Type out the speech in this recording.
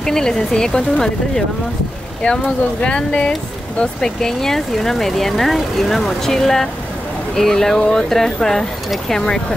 Que ni les enseñé cuántas maletas llevamos. Llevamos dos grandes, dos pequeñas y una mediana y una mochila. Y luego otra para the camera.